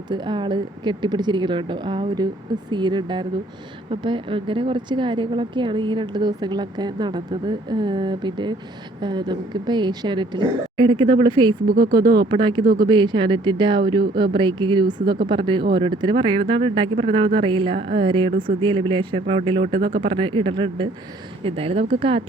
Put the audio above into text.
ആൾ കെട്ടിപ്പിടിച്ചിരിക്കണം കേട്ടോ, ആ ഒരു സീനുണ്ടായിരുന്നു. അപ്പോൾ അങ്ങനെ കുറച്ച് കാര്യങ്ങളൊക്കെയാണ് ഈ 2 ദിവസങ്ങളൊക്കെ നടന്നത്. പിന്നെ നമുക്കിപ്പോൾ ഏഷ്യാനെറ്റിൽ ഇടയ്ക്ക് നമ്മൾ ഫേസ്ബുക്കൊക്കെ ഒന്ന് ഓപ്പൺ ആക്കി നോക്കുമ്പോൾ ഏഷ്യാനെറ്റിന്റെ ആ ഒരു ബ്രേക്കിംഗ് ന്യൂസ് എന്നൊക്കെ പറഞ്ഞ് ഓരോരുത്തർ പറയണതാണ്, ഉണ്ടാക്കി പറയണതാണെന്ന് അറിയില്ല. രേണുസുധി എലിമിനേഷൻ റൗണ്ടിലോട്ട് എന്നൊക്കെ പറഞ്ഞ് ഇടുന്നുണ്ട്. എന്തായാലും നമുക്ക് കാത്തി.